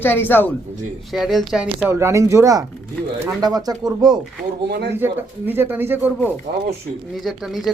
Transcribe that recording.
Chinese আউল। জি। শ্যাডেল Chinese আউল running জোড়া। জি ভাই। ঠান্ডা বাচ্চা করব? করবো মানে। নিজেরটা নিজে করব? অবশ্যই। নিজেরটা নিজে।